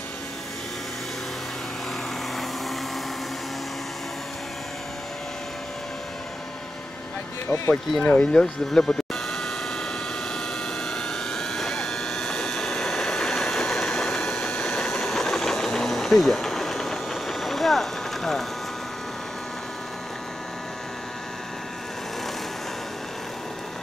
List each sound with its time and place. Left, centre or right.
7.4 s speech: left
8.0 s speech: left
8.3 s speech: centre
10.9 s vehicle: centre